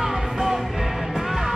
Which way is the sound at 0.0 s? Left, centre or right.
Right.